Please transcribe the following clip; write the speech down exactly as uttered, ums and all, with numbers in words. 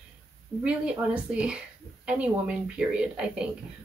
Really, honestly, any woman, period, I think.